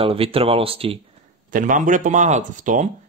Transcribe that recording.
Vytrvalosti. Ten vám bude pomáhat v tom,